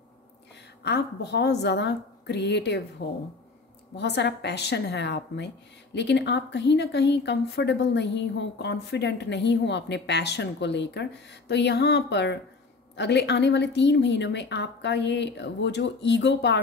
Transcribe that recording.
आप बहुत ज़्यादा क्रिएटिव हो, बहुत सारा पैशन है आप में, लेकिन आप कहीं ना कहीं कंफर्टेबल नहीं हो, कॉन्फिडेंट नहीं हो अपने पैशन को लेकर। तो यहाँ पर अगले आने वाले 3 महीनों में आपका ये वो जो ईगो पार्ट।